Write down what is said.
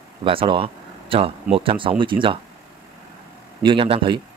Và sau đó chờ 169 giờ. Như anh em đang thấy.